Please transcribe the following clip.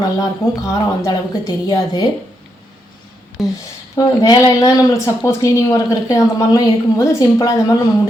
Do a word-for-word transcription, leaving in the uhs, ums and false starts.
நல்லாயிருக்கும். காரம் அந்த அளவுக்கு தெரியாது. வேலையெல்லாம் நம்மளுக்கு suppose cleaning work இருக்குது, அந்த மாதிரிலாம் இருக்கும்போது சிம்பிளாக இந்த மாதிரி நம்ம.